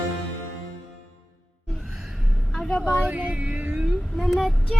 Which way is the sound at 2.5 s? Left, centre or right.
Centre.